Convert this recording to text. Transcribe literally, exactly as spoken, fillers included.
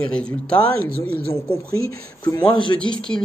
Résultats, ils ont, ils ont compris que moi je dis ce qu'il